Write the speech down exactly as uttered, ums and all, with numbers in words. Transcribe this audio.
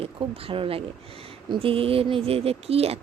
খুব ভালো লাগে। নিজেকে নিজে যে কী।